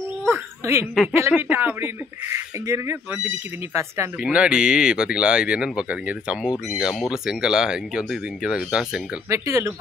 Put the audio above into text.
எங்க கிளம்பிட்டா அப்படின்னு. எங்க இருங்க, இப்ப வந்து நிக்குது. நீ பஸ் ஸ்டாண்டு பின்னாடி பாத்தீங்களா, இது என்னன்னு பார்க்காதீங்க. இது நம்ம ஊர், இங்க நம்ம ஊர்ல செங்கலா, இங்க வந்து இது இங்கே தான், இதுதான் செங்கல். வெட்டுக்கல்லு.